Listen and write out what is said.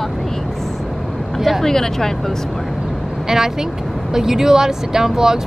Thanks. I'm definitely going to try and post more. And I think you do a lot of sit-down vlogs.